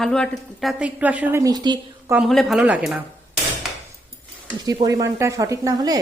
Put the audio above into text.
হালুয়াটাতে একটু আসলে মিষ্টি কম হলে ভালো লাগে না, মিষ্টির পরিমাণটা সঠিক না হলে।